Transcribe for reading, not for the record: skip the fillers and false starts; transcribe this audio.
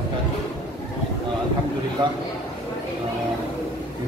Alhamdulillah.